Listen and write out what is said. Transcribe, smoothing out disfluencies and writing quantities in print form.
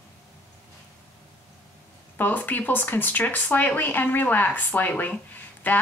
Both pupils constrict slightly and relax slightly.